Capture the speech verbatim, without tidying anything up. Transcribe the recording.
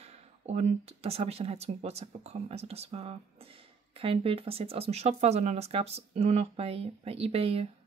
Und das habe ich dann halt zum Geburtstag bekommen. Also das war kein Bild, was jetzt aus dem Shop war, sondern das gab es nur noch bei, bei eBay.